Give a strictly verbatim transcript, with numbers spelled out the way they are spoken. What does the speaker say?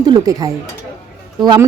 লোকে খায়। তো আমরা।